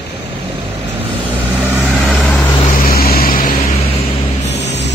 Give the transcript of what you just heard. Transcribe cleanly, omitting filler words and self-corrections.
(no speech)